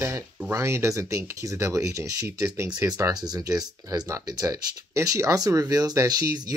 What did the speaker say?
That Ryan doesn't think he's a double agent. She just thinks his star system just has not been touched. And she also reveals that she's, you